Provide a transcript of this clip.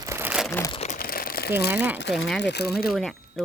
เก่งนะเนี่ยเก่งนะเดี๋ยวซูมให้ดูเนี่ย